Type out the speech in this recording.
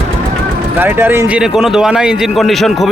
গাড়িটার ইঞ্জিনে কোনো ধোয়া নাই, ইঞ্জিন কন্ডিশন খুবই।